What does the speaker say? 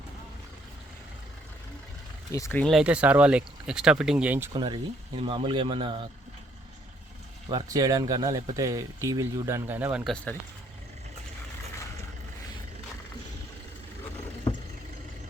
ఈ స్క్రీన్లో అయితే సార్ వాళ్ళు ఎక్స్ట్రా ఫిట్టింగ్ చేయించుకున్నారు. ఇది మామూలుగా ఏమన్నా వర్క్ చేయడానికన్నా లేకపోతే టీవీలు చూడడానికైనా పనికొస్తుంది.